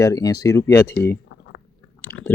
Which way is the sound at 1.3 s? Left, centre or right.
Left.